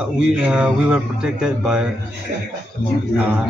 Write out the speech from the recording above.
We were protected by.